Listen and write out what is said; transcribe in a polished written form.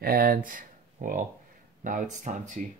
And well, now it's time to